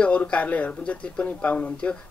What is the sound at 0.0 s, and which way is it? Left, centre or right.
Speech, centre.